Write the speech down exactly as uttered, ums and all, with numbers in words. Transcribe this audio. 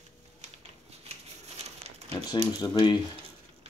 It seems to be